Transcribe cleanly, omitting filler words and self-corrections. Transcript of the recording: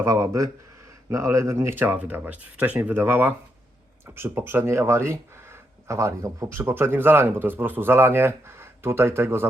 Wydawałaby, no ale nie chciała wydawać. Wcześniej wydawała przy poprzedniej awarii, no, przy poprzednim zalaniu, bo to jest po prostu zalanie tutaj tego.